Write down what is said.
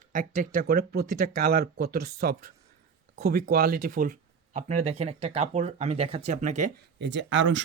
একটা একটা করে প্রতিটা কালার কতটা সফট, খুবই কোয়ালিটিফুল। আপনারা দেখেন একটা কাপড় আমি দেখাচ্ছি আপনাকে, এই যে আড়ং।